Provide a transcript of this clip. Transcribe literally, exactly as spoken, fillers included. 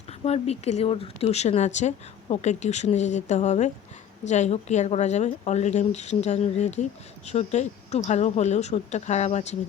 আবার বিকেলে ওর টিউশন আছে, ওকে টিউশনে যেতে হবে। যাই হোক, কি আর করা যাবে, অলরেডি আমি টিউশন যাওয়ার রেডি। শরীরটা একটু ভালো হলেও শরীরটা খারাপ আছে।